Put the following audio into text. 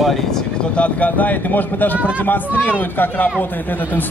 Кто-то отгадает и, может быть, даже продемонстрирует, как работает этот инструмент.